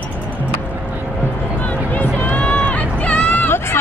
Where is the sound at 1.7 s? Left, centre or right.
Left.